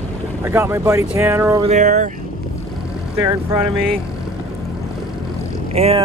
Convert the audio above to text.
I got my buddy Tanner over there in front of me. And